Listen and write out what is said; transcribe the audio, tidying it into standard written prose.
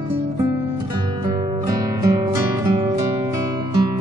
(no speech)